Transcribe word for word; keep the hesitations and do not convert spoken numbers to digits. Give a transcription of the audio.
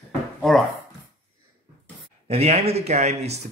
All right. Now the aim of the game is to